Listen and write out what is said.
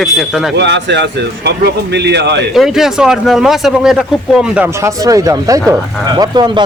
দেখছি একটা নাকি? ও আছে আছে, সব রকম মিলিয়ে হয়। এইটা হচ্ছে অরিজিনাল মাছ এবং এটা খুব কম দাম, সাশ্রয়ী দাম, তাই তো? বর্তমান।